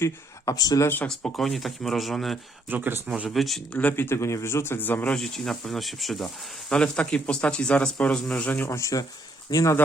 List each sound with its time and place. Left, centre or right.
0.5 s speech: left
1.0 s speech: centre
2.6 s speech: right
3.2 s speech: centre
3.7 s speech: left
4.0 s speech: left
5.1 s speech: centre
8.5 s speech: left
9.5 s speech: left